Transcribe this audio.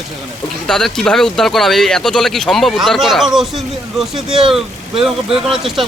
তাদের কিভাবে উদ্ধার করা হবে? এই এত জলে কি সম্ভব উদ্ধার করা? আমরা এখন রশি দিয়ে বের করার চেষ্টা।